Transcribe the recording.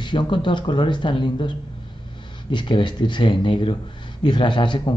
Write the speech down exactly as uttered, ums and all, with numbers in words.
Con todos los colores tan lindos. Dice que vestirse de negro, disfrazarse con